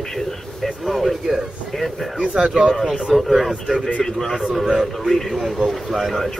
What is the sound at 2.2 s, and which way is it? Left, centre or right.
Speech, right.